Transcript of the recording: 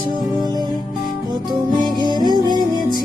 বলে কত মেঘের ভেঙেছি।